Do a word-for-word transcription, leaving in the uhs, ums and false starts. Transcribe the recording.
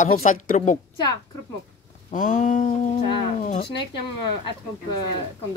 អត់ហូបសាច់គ្រប់មុខ ចាគ្រប់មុខ អូ ចាដូច្នេះខ្ញុំអត់ហូប។